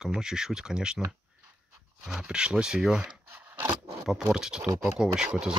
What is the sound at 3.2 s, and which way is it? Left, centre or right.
Scrape, right.